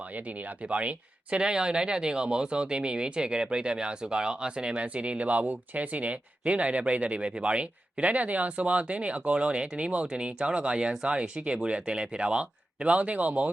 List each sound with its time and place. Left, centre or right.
0.0 s speech: right
1.4 s speech: right